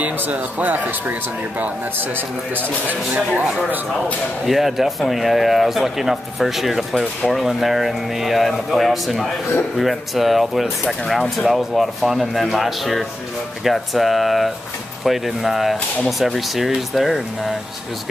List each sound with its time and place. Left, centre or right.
0.3 s speech: right
4.5 s speech: centre